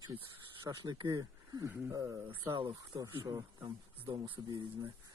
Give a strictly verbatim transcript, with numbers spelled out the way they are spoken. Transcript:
Шашлики, е, сало, хто що там з дому собі візьме.